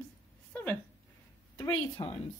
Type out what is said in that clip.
7. 3 times.